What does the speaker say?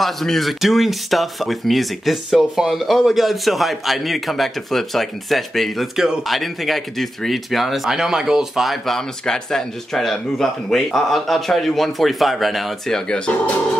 Pause the music. Doing stuff with music. This is so fun. Oh my god, it's so hype. I need to come back to flip so I can sesh, baby. Let's go. I didn't think I could do 3, to be honest. I know my goal is 5, but I'm gonna scratch that and just try to move up and weight. I'll try to do 145 right now. Let's see how it goes.